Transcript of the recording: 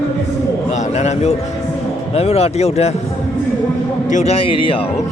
ဟာလန်ဒန်မြို့တော့တရုတ်တန်း area ကို။